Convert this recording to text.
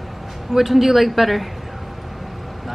Which one do you like better?